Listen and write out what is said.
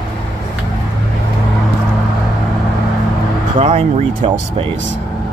Prime retail space.